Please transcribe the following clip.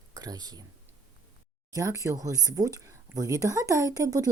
країн. Як його звуть, ви відгадайте, будь